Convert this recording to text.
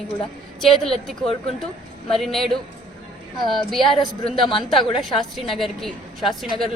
కూడా చేతులెత్తి కోరుకుంటూ మరి నేడు బీఆర్ఎస్ బృందం అంతా కూడా శాస్త్రీనగర్.